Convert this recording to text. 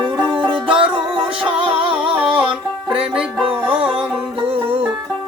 গুরুর দর্শন প্রেমিক বন্ধু।